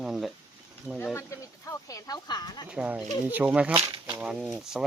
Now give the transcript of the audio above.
นั่นแหละไม่ได้ แล้วมันจะมีแต่เท่าแขนเท่าขาน่ะ ใช่ มีโชว์ไหมครับวันสวัส